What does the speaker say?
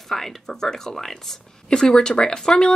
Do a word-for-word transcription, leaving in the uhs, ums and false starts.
Find for vertical lines. If we were to write a formula